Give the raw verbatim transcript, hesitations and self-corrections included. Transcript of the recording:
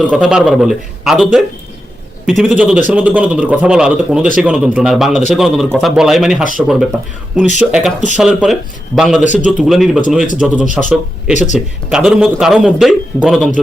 কথা বারবার বলে। আদতে পৃথিবীতে যত দেশের মধ্যে গণতন্ত্রের কথা বলা, আদতে কোনো দেশে গণতন্ত্র না। আর বাংলাদেশের গণতন্ত্রের কথা বলাই মানে হাস্যকর ব্যাপার। উনিশশো একাত্তর সালের পরে বাংলাদেশের যতগুলো নির্বাচন হয়েছে, যতজন শাসক এসেছে, কাদের কারো মধ্যেই গণতন্ত্রের।